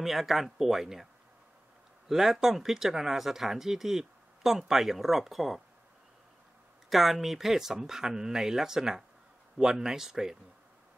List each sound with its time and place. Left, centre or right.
0.0 s speech: centre
2.0 s speech: centre
6.9 s speech: centre